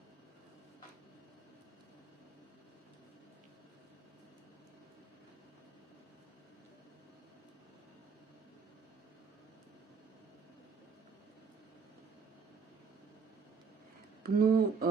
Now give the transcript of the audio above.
Bunu.